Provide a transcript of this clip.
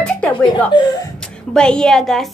Take that wig off. But yeah, guys.